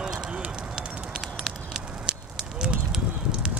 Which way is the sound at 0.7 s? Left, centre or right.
Centre.